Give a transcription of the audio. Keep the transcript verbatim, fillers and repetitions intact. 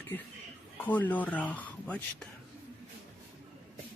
Таких кольорах, бачите?